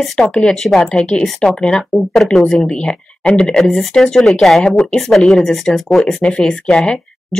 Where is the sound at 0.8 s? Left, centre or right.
Centre.